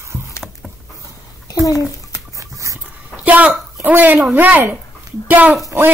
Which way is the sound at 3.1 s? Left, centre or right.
Right.